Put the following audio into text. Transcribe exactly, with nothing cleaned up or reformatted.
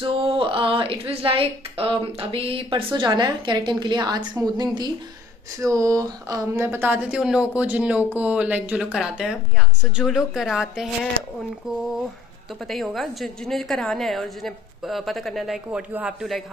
So it was like अभी परसों जाना है केराटिन के लिए, आज स्मूथनिंग थी। सो uh, मैं बता देती हूँ उन लोगों को जिन लोगों को लाइक जो लोग कराते हैं, या सो जो लोग कराते हैं उनको तो पता ही होगा, जिन्हें कराना है और जिन्हें पता करना है like what you have to like.